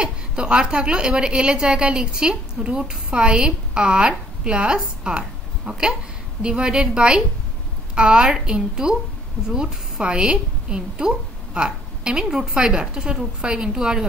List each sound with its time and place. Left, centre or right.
0.0 s a woman's voice: centre